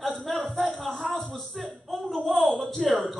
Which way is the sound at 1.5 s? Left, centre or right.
Centre.